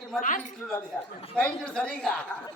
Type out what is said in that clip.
మధ్య ఇట్లున్నది. పైన చూడు సరిగా.